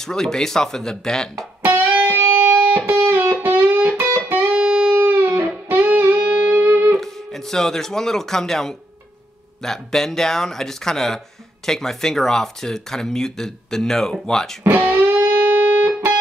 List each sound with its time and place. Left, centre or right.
0.0 s speech: centre
1.6 s music: right
5.0 s music: right
7.0 s speech: centre
14.6 s music: right